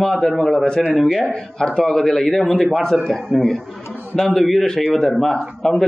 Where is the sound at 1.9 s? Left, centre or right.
Centre.